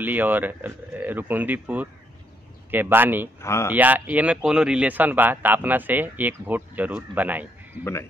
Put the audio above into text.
और रुकुंदीपुर के बानी। हाँ। या ये में कोनो रिलेशन बा तो अपना से एक वोट जरूर बनाई। बनाई।